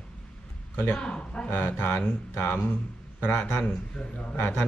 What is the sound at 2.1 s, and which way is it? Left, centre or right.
A man's voice, left.